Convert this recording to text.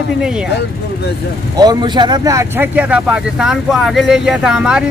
भी नहीं है। और मुशर्रफ ने अच्छा किया था, पाकिस्तान को आगे ले गया था। हमारी।